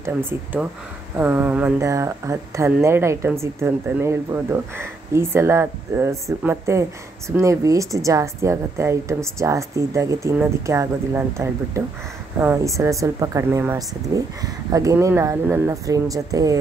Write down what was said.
Items ಇತ್ತು, ಒಂದು 10-12 items ಇತ್ತು ಅಂತಲೇ ಹೇಳ್ಬೋದು. ಈ ಸಲ ಮತ್ತು ಸುಮ್ಮನೆ ವೇಸ್ಟ್ ಜಾಸ್ತಿ ಆಗುತ್ತೆ, ಐಟಮ್ಸ್ ಜಾಸ್ತಿ ಇದ್ದಾಗೆ ತಿನ್ನೋದಕ್ಕೆ ಆಗೋದಿಲ್ಲ ಅಂತ ಹೇಳ್ಬಿಟ್ಟು ಈ ಸಲ ಸ್ವಲ್ಪ ಕಡಿಮೆ ಮಾಡಿಸಿದ್ವಿ. ಹಾಗೆಯೇ ನಾನು ನನ್ನ ಫ್ರೆಂಡ್ ಜೊತೆ.